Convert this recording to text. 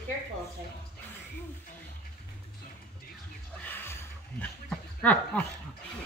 Careful, okay?